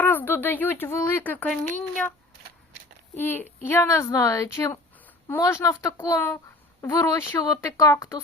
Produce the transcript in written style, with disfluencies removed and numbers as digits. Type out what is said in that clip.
Зараз додають велике каміння, і я не знаю, чи можна в такому вирощувати кактус.